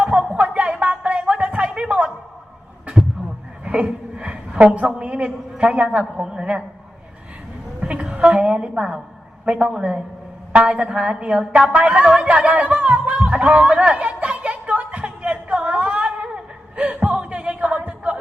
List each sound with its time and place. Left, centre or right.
0.0 s music: right
0.3 s a sound: right
3.6 s music: right
4.1 s a woman's voice: right
7.9 s a woman's voice: right
10.5 s a woman's voice: right
11.7 s music: right
16.3 s a sound: right